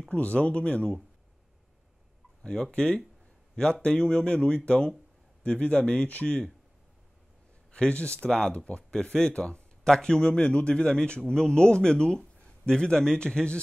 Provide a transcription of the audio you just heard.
Inclusão do menu. Aí ok, já tenho o meu menu então devidamente registrado, perfeito? Ó. Tá aqui o meu menu devidamente, o meu novo menu devidamente registrado.